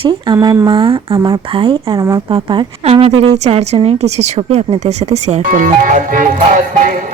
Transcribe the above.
আমার মা, আমার ভাই আর আমার পাপার, আমাদের এই চারজনের কিছু ছবি আপনাদের সাথে শেয়ার করলাম। হাতে হাতে।